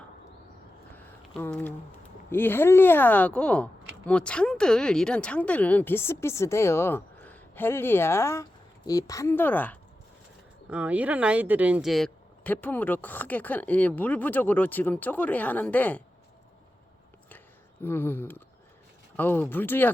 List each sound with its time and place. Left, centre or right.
0.9 s a sound: centre
2.3 s speech: centre
10.7 s speech: centre
17.8 s speech: centre